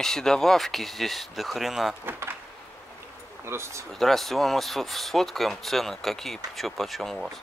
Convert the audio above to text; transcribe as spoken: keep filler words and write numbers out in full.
Все добавки здесь до хрена. Здравствуйте. Здравствуйте, мы сфоткаем цены, какие, что, почем у вас.